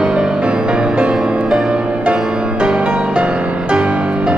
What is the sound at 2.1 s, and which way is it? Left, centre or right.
Music, centre.